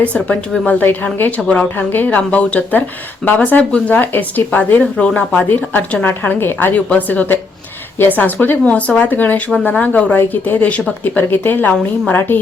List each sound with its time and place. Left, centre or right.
0.0 s a woman's voice: centre